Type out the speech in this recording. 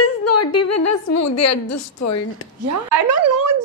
It's not even a smoothie at this point. Yeah. I don't know.